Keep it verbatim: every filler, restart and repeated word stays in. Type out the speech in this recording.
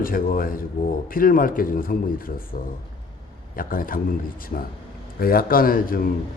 제거해주고 피를 맑게 해주는 성분이 들었어. 약간의 당분도 있지만, 그러니까 약간의 좀.